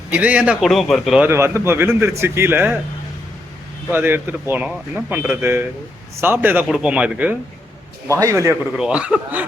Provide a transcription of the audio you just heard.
இதை ஏன்டா கொடுமைப்படுத்துறோம்? அது வந்து இப்ப விழுந்துருச்சு கீழே. இப்போ அதை எடுத்துட்டு போனோம். என்ன பண்றது? சாப்பிட ஏதாவது கொடுப்போமா இதுக்கு? வாய் வழியா கொடுக்குறோம்.